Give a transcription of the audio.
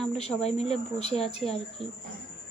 আমরা সবাই মিলে বসে আছি আর কি।